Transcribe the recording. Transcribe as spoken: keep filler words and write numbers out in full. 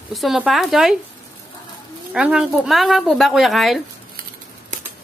Gusto mo pa, Joy? Anghang po. Maanghang po ba, Kuya Kyle?